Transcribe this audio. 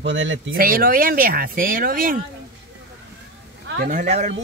Ponerle tiro. Séllelo bien, vieja, séllelo bien. Que no se le abra el.